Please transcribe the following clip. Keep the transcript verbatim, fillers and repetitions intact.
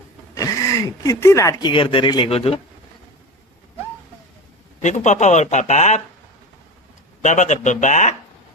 किती नाटकी करते रे लेको तू. देखो, पापा और पापा, बाबा कर बाबा.